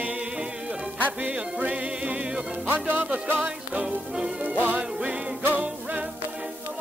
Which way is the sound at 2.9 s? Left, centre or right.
Right.